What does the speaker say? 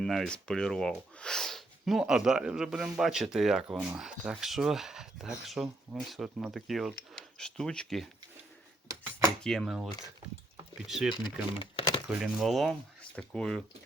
Навіть сполірував. Ну, а далі вже будемо бачити, як воно. Так що, ось от на такі от штучки з такими от підшипниками, колінвалом, з такою.